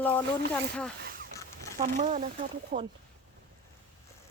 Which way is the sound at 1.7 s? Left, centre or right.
Right.